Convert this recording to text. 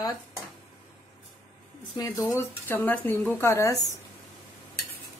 इसमें 2 चम्मच नींबू का रस।